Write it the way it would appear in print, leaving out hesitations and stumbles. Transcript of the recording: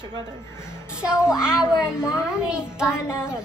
Your brother. So our mom is gonna.